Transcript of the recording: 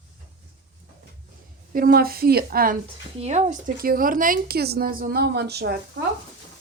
Фірма Fi and Fi. Ось такі гарненькі, знизу на манжетках.